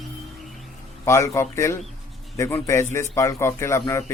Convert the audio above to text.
Pearl cocktail দেখুন, patchless pearl cocktail আপনারা।